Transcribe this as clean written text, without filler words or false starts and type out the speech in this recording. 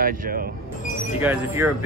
Joe. You guys, if you're a